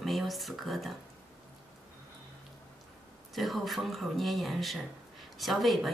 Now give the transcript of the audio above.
没有死疙瘩。最后封口捏严实，小尾巴。